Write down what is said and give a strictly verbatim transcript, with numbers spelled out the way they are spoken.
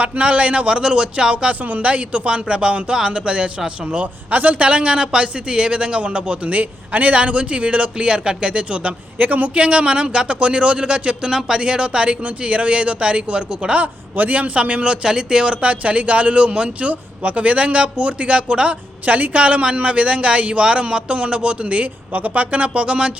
పట్టణాల్లో అయినా వరదలు వచ్చే అవకాశం ఉందా ఈ తుఫాన్ ప్రభావంతో ఆంధ్రప్రదేశ్ రాష్ట్రంలో? అసలు తెలంగాణ పరిస్థితి ఏ విధంగా ఉండబోతుంది అనే దాని గురించి ఈ వీడియోలో క్లియర్ కట్గా అయితే చూద్దాం. ఇక ముఖ్యంగా మనం గత కొన్ని రోజులుగా చెప్తున్నాం, పదిహేడో తారీఖు నుంచి ఇరవై ఐదో తారీఖు వరకు కూడా ఉదయం సమయంలో చలి తీవ్రత, చలిగాలులు, మంచు ఒక విధంగా పూర్తిగా కూడా చలికాలం అన్న విధంగా ఈ వారం మొత్తం ఉండబోతుంది. ఒక పక్కన పొగమంచు.